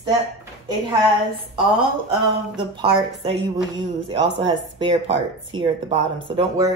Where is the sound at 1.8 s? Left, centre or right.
Centre.